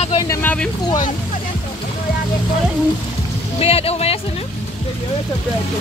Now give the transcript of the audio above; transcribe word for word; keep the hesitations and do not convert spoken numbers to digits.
Going them having phone. Bed over here, no?